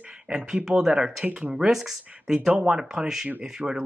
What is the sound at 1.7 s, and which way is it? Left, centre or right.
Speech, centre.